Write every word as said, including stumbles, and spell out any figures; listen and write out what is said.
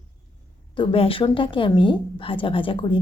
তো বেসনটাকে আমি ভাজা ভাজা করে।